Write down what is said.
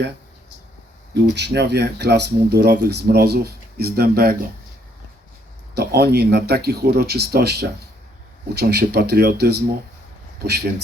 I uczniowie klas mundurowych z Mrozów i z Dębego. To oni na takich uroczystościach uczą się patriotyzmu, poświęcenia.